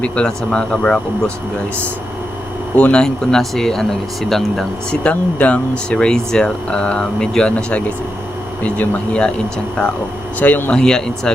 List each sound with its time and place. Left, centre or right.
0.0 s speech: centre
2.7 s speech: left
3.0 s speech: centre
5.0 s speech: left
7.5 s speech: left
10.4 s speech: left
10.8 s speech: centre